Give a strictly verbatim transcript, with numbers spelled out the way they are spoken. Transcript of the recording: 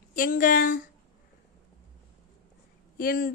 எங்கே? இன்.